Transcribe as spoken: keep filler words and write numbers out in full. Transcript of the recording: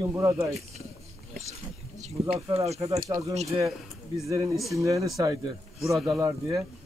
Buradayız. Muzaffer arkadaş az önce bizlerin isimlerini saydı buradalar diye.